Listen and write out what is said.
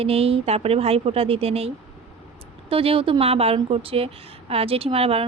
নেই, তারপরে ভাইফোঁটা দিতে নেই। তো যেহেতু মা বারণ করছে, জেঠিমারা বারণ।